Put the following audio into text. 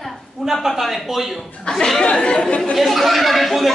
Una pata de pollo. Es lo único que pude.